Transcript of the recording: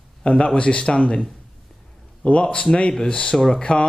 And that was his standing. Lot's neighbours saw a car.